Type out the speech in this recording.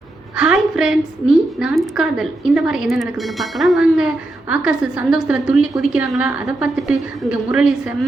Hi friends, நீ நான் காதல். இந்த வாரம் என்ன நடக்குதுன்னு பார்க்கலாம் வாங்க. ஆகாஷ் சந்தோஷத்தில் துள்ளி குதிக்கிறாங்களா, அதை பார்த்துட்டு அங்கே முரளி செம்ம.